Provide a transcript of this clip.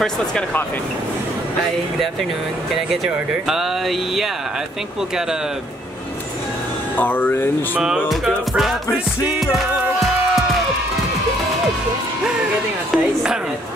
First, let's get a coffee. Hi, good afternoon. Can I get your order? Yeah, I think we'll get a orange mocha frappuccino! You're getting a size?